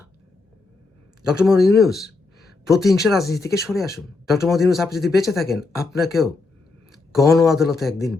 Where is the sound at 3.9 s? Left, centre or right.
Centre.